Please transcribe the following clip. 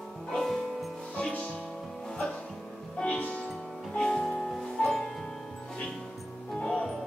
6、7、8、1、2、3、4、5。